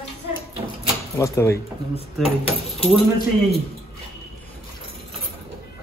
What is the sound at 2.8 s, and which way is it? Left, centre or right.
Speech, centre.